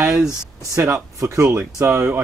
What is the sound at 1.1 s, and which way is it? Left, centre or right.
Speech, right.